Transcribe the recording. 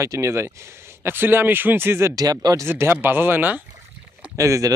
ফাইটে নিয়ে যায়। অ্যাকচুয়ালি আমি শুনছি যে ঢ্যাপ ভাজা যায় না, এই যে।